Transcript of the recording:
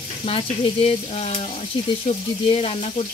মাছ ভেজে শীতের সবজি দিয়ে রান্না করতে।